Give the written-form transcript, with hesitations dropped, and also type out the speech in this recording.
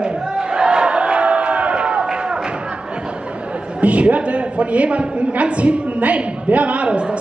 Ich hörte von jemandem ganz hinten, nein, wer war das? Das